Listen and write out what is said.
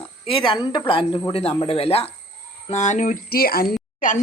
ഈ രണ്ട് പ്ലാന്റിനും കൂടി നമ്മുടെ വില 405.